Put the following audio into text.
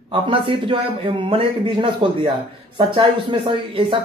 अपना सिर्फ जो है मैंने एक बिजनेस खोल दिया है। सच्चाई उसमें ऐसा।